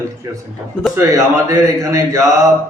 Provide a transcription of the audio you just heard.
Health care centre. অবশ্যই আমাদের এখানে যা